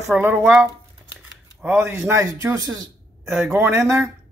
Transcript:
For a little while, all these nice juices going in there.